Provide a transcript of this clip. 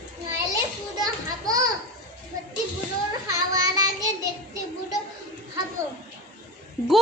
নইলে বুড়ো হব, সত্যি বুড়ো হওয়ার আগে দেখতে বুড়ো হব।